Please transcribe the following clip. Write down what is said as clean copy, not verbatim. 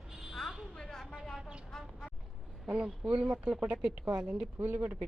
మనం పూల మొక్కలు కూడా పెట్టుకోవాలండి. పూలు కూడా.